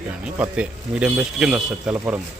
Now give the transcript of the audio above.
కానీ కొత్త medium best కింద వస్తుంది తెలపరం.